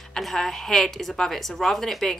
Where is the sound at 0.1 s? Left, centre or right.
Centre.